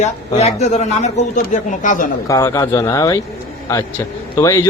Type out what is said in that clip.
ওই এক দুই ধরনের নামের কবুতর দিয়ে কোনো কাজ হয় না ভাই। কাজ হয় না। হ্যাঁ ভাই, আচ্ছা। তো ভাই এই।